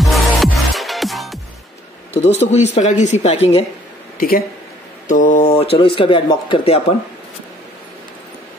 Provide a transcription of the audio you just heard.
तो दोस्तों कुछ इस प्रकार की इसकी पैकिंग है, ठीक है। तो चलो इसका भी अनबॉक्स करते हैं अपन।